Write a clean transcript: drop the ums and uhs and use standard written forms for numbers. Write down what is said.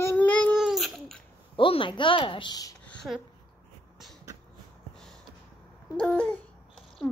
Oh my gosh.